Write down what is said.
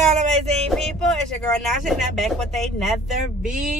Amazing people, it's your girl Najah, and I'm back with another video.